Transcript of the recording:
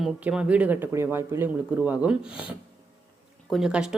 முக்கியமாக வீடு கட்டக்கூடிய வாய்ப்புகள் உங்களுக்கு உருவாகும். கொஞ்சம் கஷ்டம்.